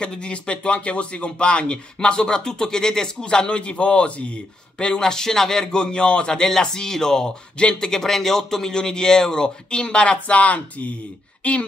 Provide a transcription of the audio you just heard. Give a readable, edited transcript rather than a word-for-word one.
Di rispetto anche ai vostri compagni, ma soprattutto chiedete scusa a noi tifosi per una scena vergognosa dell'asilo, gente che prende 8 milioni di euro, imbarazzanti.